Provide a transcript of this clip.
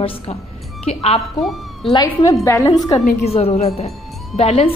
का कि आपको लाइफ में बैलेंस करने की ज़रूरत है। बैलेंस।